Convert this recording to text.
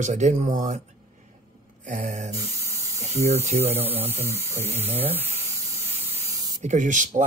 I didn't want, and here too, I don't want them right in there because you're splashing.